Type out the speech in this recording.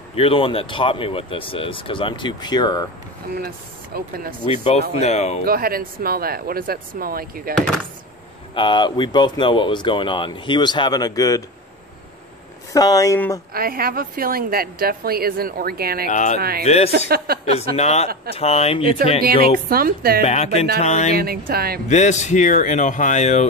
You're the one that taught me what this is, because I'm too pure. I'm going to open this. We both know. Go ahead and smell that. What does that smell like, you guys? We both know what was going on. He was having a good thyme. I have a feeling that definitely isn't organic thyme. This is not thyme. You can't go back in time. It's organic something, but not organic thyme. This here in Ohio